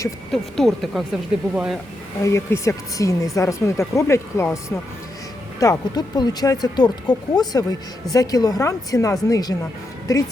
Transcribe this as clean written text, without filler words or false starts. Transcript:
В тортиках завжди буває якийсь акційний. Зараз вони так роблять класно. Так, отут виходить торт кокосовий, за кілограм ціна знижена.